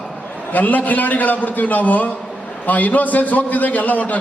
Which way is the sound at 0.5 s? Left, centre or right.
Left.